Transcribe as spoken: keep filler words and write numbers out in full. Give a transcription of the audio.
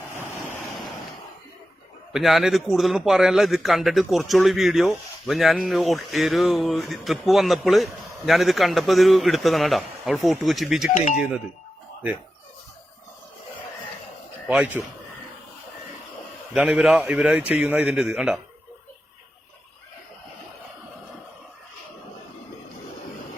അപ്പൊ ഞാനിത് കൂടുതലൊന്നും പറയാനില്ല. ഇത് കണ്ടിട്ട് കുറച്ചുള്ള വീഡിയോ. അപ്പൊ ഞാൻ ഒ- ഒരു ട്രിപ്പ് വന്നപ്പോൾ ഞാനിത് കണ്ടപ്പോൾ ഇതൊരു എടുത്തതാണ് കേട്ടോ. നമ്മൾ fort Kochi beach clean ചെയ്യുന്നത്. ഏ വായിച്ചു. ഇതാണ് ഇവരാ ഇവരാ ചെയ്യുന്ന ഇതിന്റെ ഇത് കണ്ടാ.